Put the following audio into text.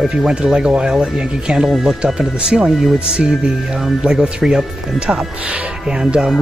If you went to the Lego aisle at Yankee Candle and looked up into the ceiling, you would see the Lego 3 up in top. And